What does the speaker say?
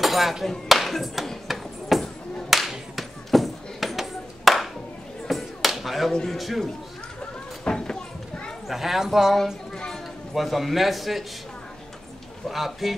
Clapping. However we choose. The Hambone was a message for our people.